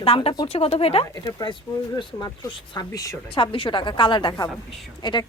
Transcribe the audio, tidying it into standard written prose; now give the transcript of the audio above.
দামটা পড়ছে কত ভাই এটা? এটা প্রাইস পড়বে মাত্র 2600 টাকা। 2600 টাকা। কালার দেখাবো। 2600। এটা।